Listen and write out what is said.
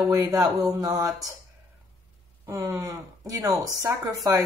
Way that will not, you know, sacrifice.